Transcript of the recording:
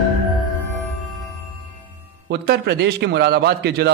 उत्तर प्रदेश के मुरादाबाद के जिला